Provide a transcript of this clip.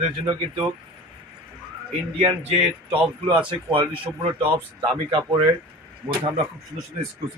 জন্য কিন্তু ইন্ডিয়ান যে টপগুলো আছে, কোয়ালিটি সম্পূর্ণ টপস, দামি কাপড়ের মধ্যে আমরা খুব সুন্দর সুন্দর এক্সক্লুসিভ।